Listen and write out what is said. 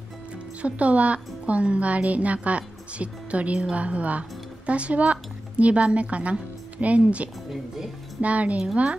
外はこんがり、中しっとりふわふわ。私は2番目かな。レンジ。ダーリンは。